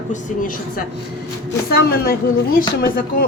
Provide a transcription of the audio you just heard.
Ніж оце. І саме найголовніше, ми